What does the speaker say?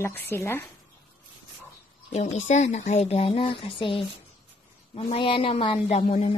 Relax sila. Yung isa nakahiga na kasi mamaya naman damo na.